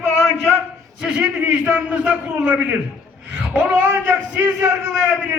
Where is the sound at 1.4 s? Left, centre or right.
Right.